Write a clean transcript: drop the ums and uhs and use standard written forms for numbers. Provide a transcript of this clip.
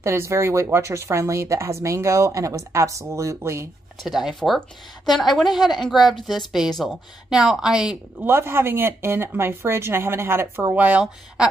that is very Weight Watchers friendly that has mango, and it was absolutely to die for. Then I went ahead and grabbed this basil. Now, I love having it in my fridge, and I haven't had it for a while. At